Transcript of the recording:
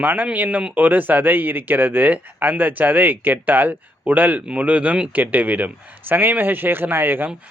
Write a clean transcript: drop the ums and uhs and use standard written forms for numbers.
மனம் என்னும் ஒரு சதை இருக்கிறது. அந்த சதை கெட்டால் உடல் முழுதும் கெட்டுவிடும். சங்கைமிகு ஷேഖ் நாயகம்.